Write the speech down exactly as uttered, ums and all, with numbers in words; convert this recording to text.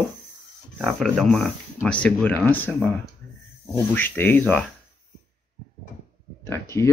tá? Para dar uma, uma segurança, uma robustez, ó. Tá aqui.